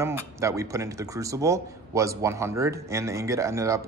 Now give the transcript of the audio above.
That we put into the crucible was 100, and the ingot ended up